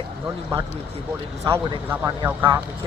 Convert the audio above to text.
နော်နီမာတူကေပေါ့လေလူစားဝင်တဲ့ကစားသမားနှစ်ယောက်ကမ